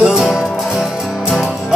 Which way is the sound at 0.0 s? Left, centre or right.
Centre.